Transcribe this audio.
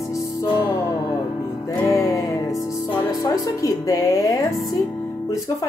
Sobe, desce, sobe. É só isso aqui, desce. Por isso que eu falei.